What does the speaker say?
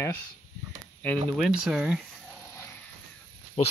And in the winter, we'll